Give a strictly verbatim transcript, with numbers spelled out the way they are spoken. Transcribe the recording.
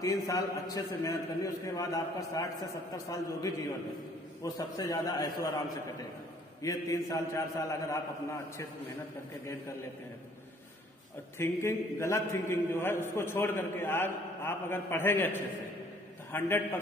तीन साल अच्छे से मेहनत करनी, उसके बाद आपका साठ से सत्तर साल जो भी जीवन है वो सबसे ज़्यादा ऐशो आराम से कटेगा। ये तीन साल चार साल अगर आप अपना अच्छे से मेहनत करके गेन कर लेते हैं और थिंकिंग, गलत थिंकिंग जो है उसको छोड़ करके आज आप अगर पढ़ेंगे अच्छे से तो हंड्रेड।